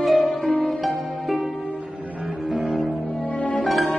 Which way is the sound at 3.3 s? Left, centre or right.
Left.